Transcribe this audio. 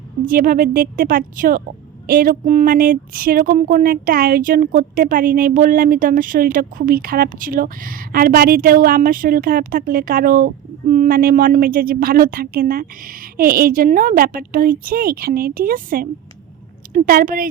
যেভাবে দেখতে পাচ্ছ এরকম মানে সেরকম কোনো একটা আয়োজন করতে পারি নাই। বললামই তো আমার শরীরটা খুবই খারাপ ছিল। আর বাড়িতেও আমার শরীর খারাপ থাকলে কারো মানে মন মেজাজ ভালো থাকে না, এই জন্য ব্যাপারটা হচ্ছে এখানে, ঠিক আছে। তারপরে।